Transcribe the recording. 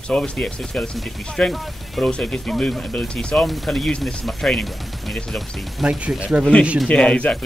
So obviously the exoskeleton gives me strength, but also it gives me movement ability. So I'm kind of using this as my training ground. I mean, this is obviously Matrix Revolutions. Yeah, exactly.